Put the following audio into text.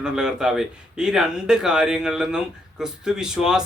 കർത്താവെ, ഈ രണ്ട് കാര്യങ്ങളിൽ നിന്നും ക്രിസ്തു വിശ്വാസ.